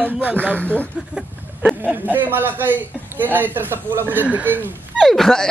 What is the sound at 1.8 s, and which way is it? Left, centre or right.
A man's voice, right.